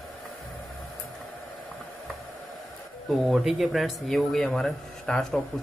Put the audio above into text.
तो ठीक है फ्रेंड्स, ये हो गई हमारा स्टार्ट स्टॉप।